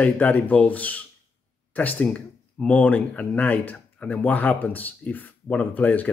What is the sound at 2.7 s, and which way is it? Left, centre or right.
Speech, left.